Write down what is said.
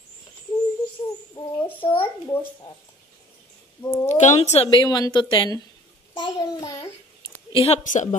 Busot, busot, busot. Count sa ba 1 to 10. Tayo ma. Ihap sa ba?